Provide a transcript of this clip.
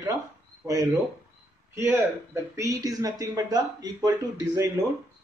Of wire rope. Here the P it is nothing but the equal to design load.